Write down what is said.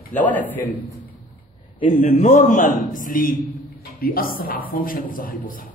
لو أنا فهمت ان ال normal sleep بيأثر على ال function of the hypothalamus.